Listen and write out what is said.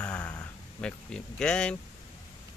Make again.